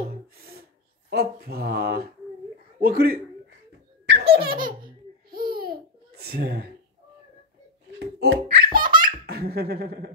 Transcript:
Opa. Ua kuri. Če. O.